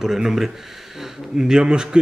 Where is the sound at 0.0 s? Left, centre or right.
Centre.